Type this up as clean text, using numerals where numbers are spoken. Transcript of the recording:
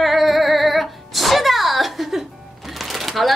吃的。好了。